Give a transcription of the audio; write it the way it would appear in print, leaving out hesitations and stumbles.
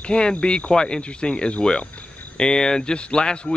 Can be quite interesting as well. And just last week,